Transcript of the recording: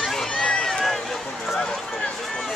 They put me right at 4.